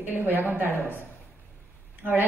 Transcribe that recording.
Que les voy a contar dos. Ahora.